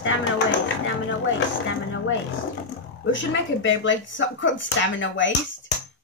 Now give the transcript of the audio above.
Stamina waste, stamina waste, stamina waste. We should make a Beyblade song called Stamina Waste.